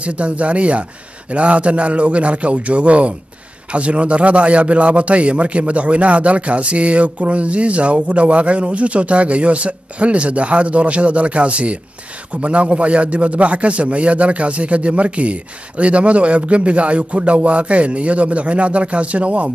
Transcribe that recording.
Tanzania ilaa haatan aan la ogeyn halka uu joogo. Xasiloon darrada ayaa bilaabatay markii madaxweynaha dalkaasi Nkurunziza uu ku dhawaaqay inuu isu soo taagayo xilli saddexaad doorashada dalkaasi. Kumanaan qof ayaa dibadbax ka sameeya dalkaasi kadib markii ciidamadu afgembiga ay ku dhawaaqeen, iyadoo madaxweynaha dalkaasina u.